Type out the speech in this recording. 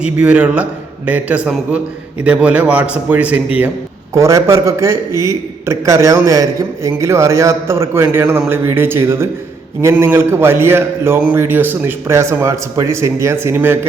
GB വരെയുള്ള datas നമുക്ക് ഇതേപോലെ വാട്സപ്പ് വഴി സെൻഡ് ചെയ്യാം. കുറേ പേർക്കൊക്കെ ഈ ട്രിക്ക് അറിയാവുന്നതായിരിക്കും, എങ്കിലും അറിയാത്തവർക്ക് വേണ്ടിയാണ് നമ്മൾ ഈ വീഡിയോ ചെയ്തത്. ഇങ്ങനെ നിങ്ങൾക്ക് വലിയ ലോങ് വീഡിയോസ് നിഷ്പ്രയാസം വാട്സപ്പ് വഴി സെൻഡ് ചെയ്യാം. സിനിമയൊക്കെ.